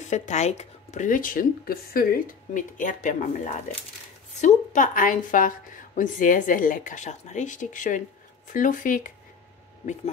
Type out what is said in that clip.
Hefeteigbrötchen gefüllt mit Erdbeermarmelade. Super einfach und sehr, sehr lecker. Schaut mal, richtig schön fluffig mit